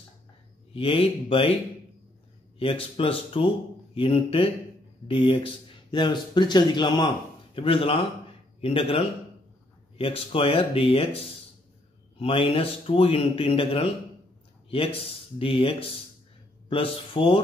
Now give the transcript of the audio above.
8 by x plus 2 into dx. இதை பிரித்து எழுதிக்கலாமா? எப்படி எழுதலாம்? Integral x square dx minus 2 into integral x dx plus 4.